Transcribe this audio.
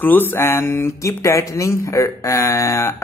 Screws and keep tightening.